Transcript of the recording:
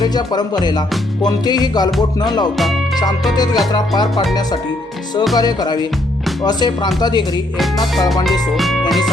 यात्रेच्या परंपरेला कोणतेही गालबोट न लावता शांततेत यात्रा पार पाडण्यासाठी सहकार्य करावे, असे प्रांताधिकारी एकनाथ काळबांडे सो यांनी.